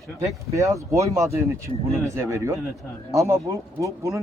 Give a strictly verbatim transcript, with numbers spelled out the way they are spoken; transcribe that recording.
Pek beyaz koymadığın için bunu Evet bize veriyor. Evet abi. Ama bu, bu bunun.